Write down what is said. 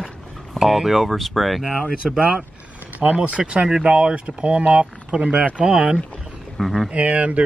All the overspray. Now it's about almost $600 to pull them off, put them back on. And